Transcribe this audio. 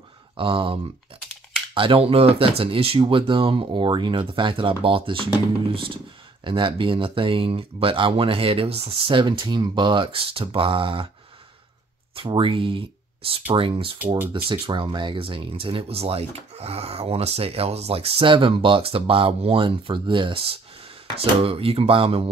I don't know if that's an issue with them or, you know, the fact that I bought this used and that being the thing, but I went ahead, it was 17 bucks to buy 3 springs for the 6-round magazines. And it was like, I want to say it was like $7 to buy one for this. So you can buy them in